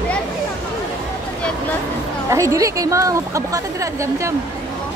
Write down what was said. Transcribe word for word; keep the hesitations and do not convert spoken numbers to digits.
Ay, dili kay ma mapakabukatan dira jam jam.